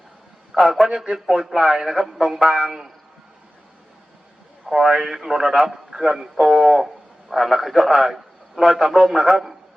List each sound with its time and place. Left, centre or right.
0.5 s a man's voice: centre
4.8 s a man's voice: centre